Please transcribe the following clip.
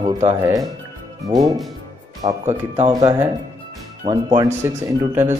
होता है वो आपका कितना होता है, 1.6 × 10।